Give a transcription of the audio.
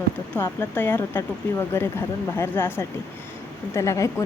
होतं. तो आपला तयार होता टोपी वगैरे घालून बाहेर जायसाठी, पण त्याला काही कोणी.